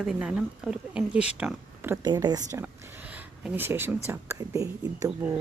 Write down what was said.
തിന്നാനും ഒരു എനിക്കിഷ്ടമാണ്, പ്രത്യേക ടേസ്റ്റാണ്. അതിന് ശേഷം ചക്ക ഇതുപോലെ.